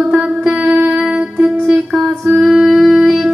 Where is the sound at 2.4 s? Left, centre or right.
Centre.